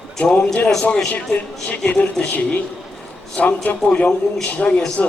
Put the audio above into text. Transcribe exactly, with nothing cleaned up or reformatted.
조금 전에 소개시켜드렸듯이 삼척부 용궁시장에서.